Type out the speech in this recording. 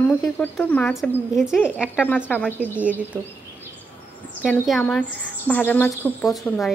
আম্মু কী করতো, মাছ ভেজে একটা মাছ আমাকে দিয়ে দিত, কেন কি আমার ভাজা মাছ খুব পছন্দ। আর